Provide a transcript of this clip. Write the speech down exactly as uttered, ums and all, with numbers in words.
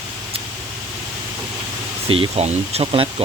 สีของช็อกโกแลต